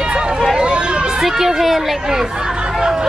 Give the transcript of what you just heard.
Stick your hand like this.